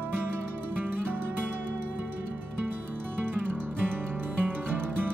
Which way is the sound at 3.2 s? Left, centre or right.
Right.